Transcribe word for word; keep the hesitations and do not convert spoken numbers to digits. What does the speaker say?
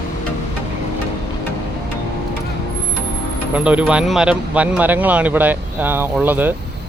കണ്ടോ, ഒരു വൻ മരം, വൻ മരങ്ങളാണിവിടെ ആ, ഉള്ളത്.